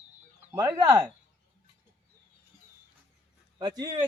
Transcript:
મળી જાય. પછી.